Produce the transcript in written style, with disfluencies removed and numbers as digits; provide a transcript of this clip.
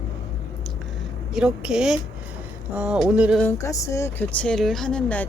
이렇게 오늘은 가스 교체를 하는 날.